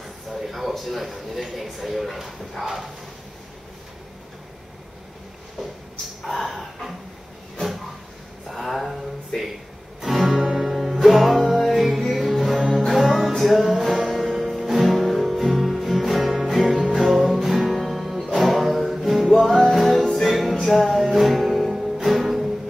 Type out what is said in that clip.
สวัสดีครับผมชื่อนนท์ครับนี่ได้เพลงไซโยนาระครับ 3 4 รอยยิ้มของเธอ ยังคง อ่อนหวานซึ้งใจ